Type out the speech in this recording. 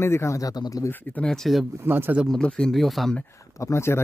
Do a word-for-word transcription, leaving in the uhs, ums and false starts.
नहीं दिखाना चाहता, मतलब इस इतने अच्छे जब इतना अच्छा जब मतलब सीनरी हो सामने तो अपना चेहरा।